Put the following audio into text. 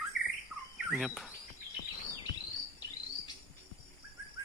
Yep.